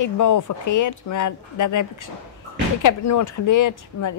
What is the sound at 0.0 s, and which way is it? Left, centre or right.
Speech, left.